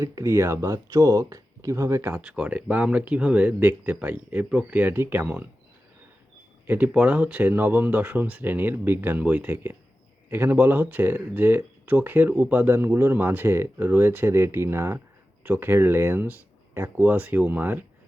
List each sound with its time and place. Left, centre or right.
0.0 s speech: right
2.1 s speech: centre
6.7 s speech: centre